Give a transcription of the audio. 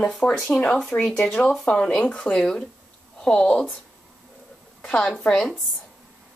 The 1403 digital phone include hold, conference,